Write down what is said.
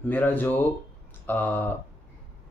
मेरा जो